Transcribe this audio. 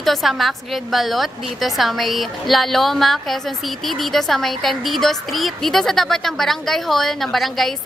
Dito sa Max Grid Balot, dito sa may La Loma, Quezon City, dito sa may Tendido Street, dito sa tapat ng Barangay Hall ng Barangay